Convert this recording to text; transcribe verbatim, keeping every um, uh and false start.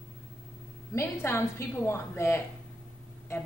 Many times people want that.